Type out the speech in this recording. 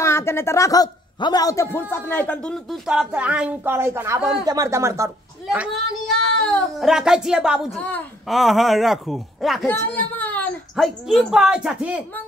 अहाँके नहि तऽ राखो, हमरा ओते फुर्सत नहि कन, दुनू दू तरफ से आइ करै कन, आब हम केमर केमर करू। राखै छियै बाबूजी। हाँ हाँ राखू, राखै छी। है की कहै छथिन?